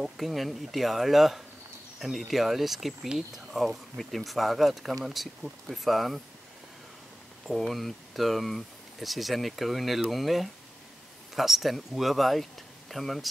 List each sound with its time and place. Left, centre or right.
0.0 s speech: centre
7.4 s speech: centre